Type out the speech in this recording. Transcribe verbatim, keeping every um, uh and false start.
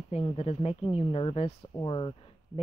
Thing that is making you nervous or